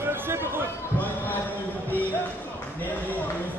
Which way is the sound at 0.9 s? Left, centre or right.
Left.